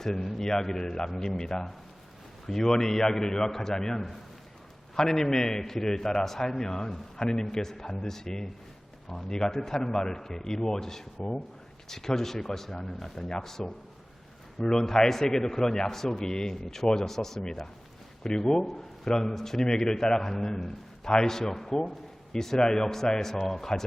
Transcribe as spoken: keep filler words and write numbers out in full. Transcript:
같은 이야기를 남깁니다. 그 유언의 이야기를 요약하자면 하느님의 길을 따라 살면 하느님께서 반드시 어, 네가 뜻하는 바를 이렇게 이루어 주시고 지켜주실 것이라는 어떤 약속. 물론 다윗에게도 그런 약속이 주어졌었습니다. 그리고 그런 주님의 길을 따라가는 다윗이었고 이스라엘 역사에서 가장